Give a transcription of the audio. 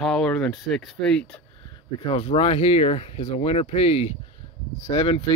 Taller than 6 feet, because right here is a winter pea, 7 feet.